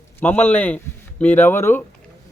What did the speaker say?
మమ్మల్ని మీరెవరు?